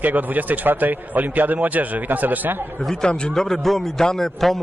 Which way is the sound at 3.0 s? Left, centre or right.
Centre.